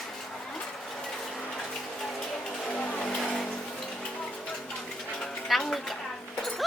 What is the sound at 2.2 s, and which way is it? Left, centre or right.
Music, centre.